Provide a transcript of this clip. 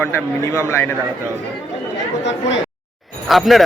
ঘন্টা মিনিমাম লাইনে দাঁড়াতে হবে। আপনারা।